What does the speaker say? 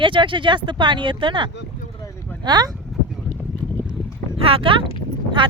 याच्यापेक्षा जास्त पाणी येतं ना. हा हा का? हा.